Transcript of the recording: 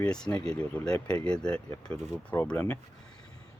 Seviyesine geliyordu. LPG'de yapıyordu bu problemi.